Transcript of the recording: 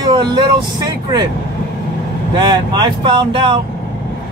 You a little secret that I found out.